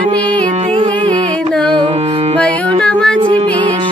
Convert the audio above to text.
নাও bio না মাঝি।